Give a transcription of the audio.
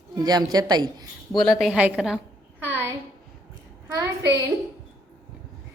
म्हणजे आमच्या ताई. बोला ताई, हाय करा. Hi hi friend.